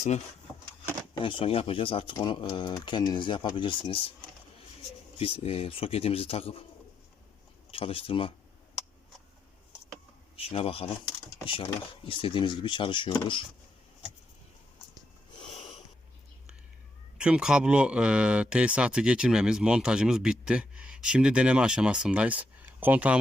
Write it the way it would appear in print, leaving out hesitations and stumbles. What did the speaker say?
En son yapacağız. Artık onu kendiniz yapabilirsiniz. Biz soketimizi takıp çalıştırma işine bakalım. İnşallah istediğimiz gibi çalışıyordur. Tüm kablo tesisatı geçirmemiz, montajımız bitti. Şimdi deneme aşamasındayız. Kontağımızı